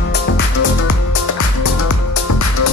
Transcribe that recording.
(no speech)